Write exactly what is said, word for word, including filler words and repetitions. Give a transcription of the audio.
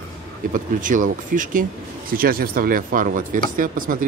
И подключил его к фишке. Сейчас я вставляю фару в отверстие. Посмотрите.